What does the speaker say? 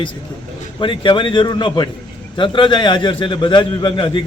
શકીએ, પણ એ કહેવાની જરૂર ન પડી. તંત્ર જ અહીં હાજર છે, એટલે બધા જ વિભાગના અધિકારી.